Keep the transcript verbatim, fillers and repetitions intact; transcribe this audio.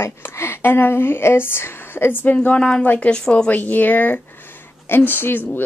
And I, it's it's been going on like this for over a year, and she's